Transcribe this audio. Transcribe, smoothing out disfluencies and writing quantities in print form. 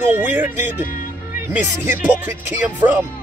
Know where did Miss Hypocrite came from?